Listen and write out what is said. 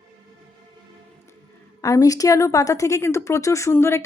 আর মিষ্টি আলু পাতা থেকে কিন্তু প্রচুর সুন্দর একটা